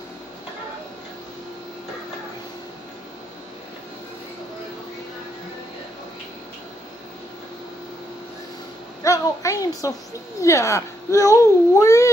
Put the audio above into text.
Oh, I am Sophia. No way.